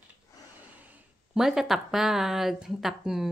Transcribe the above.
Mới cái tập.